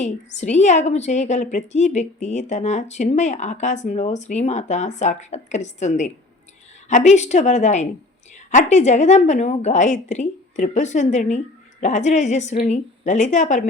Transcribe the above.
శ్రీయాగము చేయగల ప్రతి వ్యక్తి తన చిన్మయ ఆకాశంలో శ్రీమాత సాక్షాత్కరిస్తుంది. అభీష్ట వరదాయిని అట్టి జగదంబను గాయత్రి, త్రిపురసుందరిని, రాజరాజేశ్వరిని, లలితా.